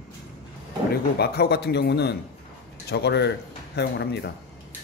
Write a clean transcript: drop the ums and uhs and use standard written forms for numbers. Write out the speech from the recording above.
그리고 마카오 같은 경우는 저거를 사용을 합니다.